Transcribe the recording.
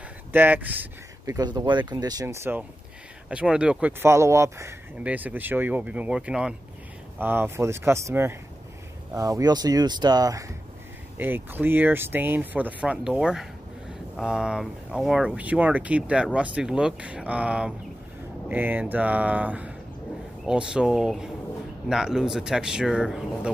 Decks because of the weather conditions. So I just want to do a quick follow-up and basically show you what we've been working on for this customer. We also used a clear stain for the front door. She wanted to keep that rustic look and also not lose the texture of the